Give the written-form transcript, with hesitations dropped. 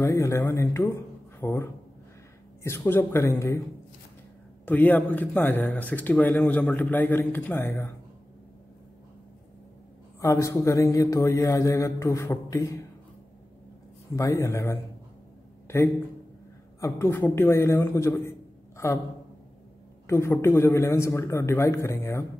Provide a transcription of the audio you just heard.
By 11 into 4। इसको जब करेंगे तो ये आपका कितना आ जाएगा, 60 बाई 11 को जब मल्टीप्लाई करेंगे कितना आएगा, आप इसको करेंगे तो ये आ जाएगा 240 बाई 11, ठीक। अब 240 बाई 11 को जब आप 240 को जब 11 से डिवाइड करेंगे आप।